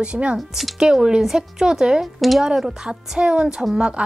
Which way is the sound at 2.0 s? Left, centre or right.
Centre.